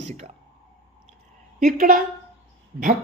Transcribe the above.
ఇక్కడ.